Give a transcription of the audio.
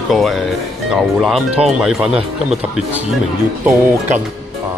個牛腩湯米粉啊，今日特別指明要多筋啊。